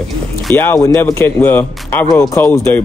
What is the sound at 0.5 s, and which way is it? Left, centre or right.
Speech, centre.